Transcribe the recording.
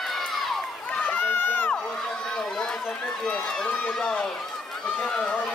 In lane 7 for Sacramento, Lauren Sarkissian, Olivia Dodds, McKenna Harding.